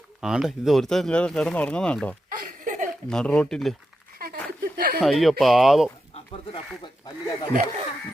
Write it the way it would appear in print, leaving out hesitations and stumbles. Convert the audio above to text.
ആണ്ടെ, ഇത് ഒരുത്തൻ കിടന്നുറങ്ങുന്നുണ്ടോ നട റോട്ടില്? അയ്യോ പാവം.